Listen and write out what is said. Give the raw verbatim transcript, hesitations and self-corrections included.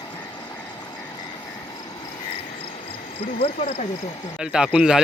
थोडी वर सोडा पाहिजे होतं. टाकून झाले.